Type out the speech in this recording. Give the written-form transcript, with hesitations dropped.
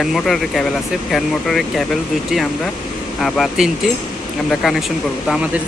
Fan মোটরের কেবল আছে, fan মোটরের কেবল দুইটি আমরা বা তিনটি আমরা কানেকশন করব। তো আমাদের